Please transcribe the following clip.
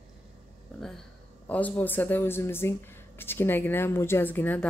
Mana oz bo'lsa-da o'zimizning kichkinagina, mo'jazgina.